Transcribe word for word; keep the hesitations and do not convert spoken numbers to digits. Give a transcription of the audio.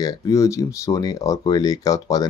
है। रियोजिम सोने और कोयले का उत्पादन।